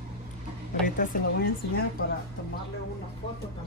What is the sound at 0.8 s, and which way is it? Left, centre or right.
Speech, left.